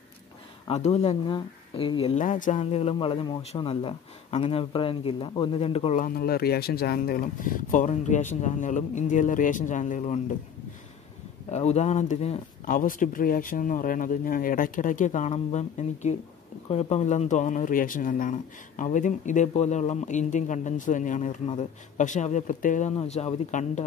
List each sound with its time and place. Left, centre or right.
0.7 s speech: left
11.5 s speech: left